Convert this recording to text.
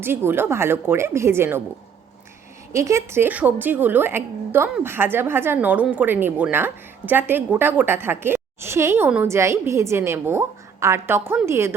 সবজিগুলো ভালো করে ভেজে নেব। এক্ষেত্রে সবজিগুলো একদম ভাজা ভাজা নরম করে নেব না, যাতে গোটা গোটা থাকে, সেই অনুযায়ী ভেজে নেব। আর তখন দিয়ে